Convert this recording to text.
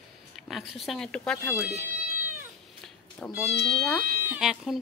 মাক্সুর সঙ্গে একটু কথা বলি। তো বন্ধুরা, এখন।